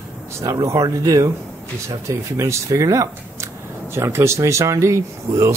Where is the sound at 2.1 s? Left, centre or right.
Right.